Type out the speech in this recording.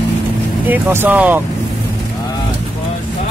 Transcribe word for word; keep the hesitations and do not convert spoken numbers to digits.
Ini kosong. Ah, kosong.